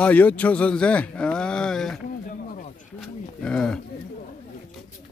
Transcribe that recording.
아, 여초 선생. 아, 예. 예.